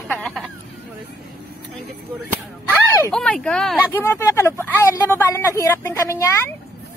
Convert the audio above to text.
Ay! Oh my God! Lagi mo na pinapalupo. Ay, alam mo ba alam naghirap din kami niyan?